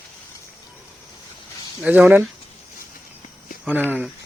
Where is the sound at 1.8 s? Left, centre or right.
Centre.